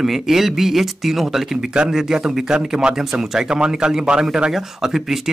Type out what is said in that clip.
में L B H तीनों होता, लेकिन विकर्ण दे दिया तो विकर्ण के माध्यम से ऊंचाई का मान निकाल लिया 12 मीटर आ गया, और फिर पृष्ठीय।